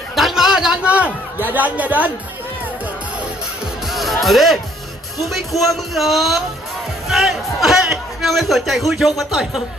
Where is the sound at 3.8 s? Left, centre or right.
Centre.